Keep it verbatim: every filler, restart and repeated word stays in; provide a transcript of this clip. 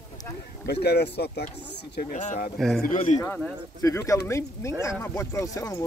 Mas, cara, só tá que se sentir ameaçada. É. Você viu ali? Você viu que ela nem, nem armar bote pra você, ela armou.